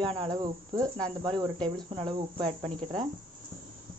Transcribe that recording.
தேவையான அளவு உப்பு, நான் இந்த மாதிரி ஒரு டேபிள் ஸ்பூன் அளவு உப்பு ஆட் பண்ணிக்கிறேன்.